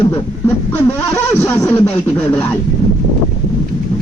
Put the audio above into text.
ముక్కు ద్వారా శ్వాసను బయటికి వదలాలి.